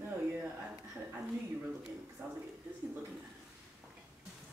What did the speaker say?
No, yeah, I knew you were looking because I was like, is he looking at?